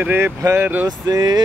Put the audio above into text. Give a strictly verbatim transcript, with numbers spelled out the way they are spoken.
तेरे भरोसे।